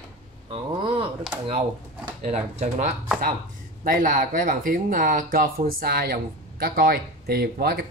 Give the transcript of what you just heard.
Đó, rất là ngầu. Đây là trên của nó. Xong. Đây là cái bàn phím cơ full size dòng cá coi. Thì với cái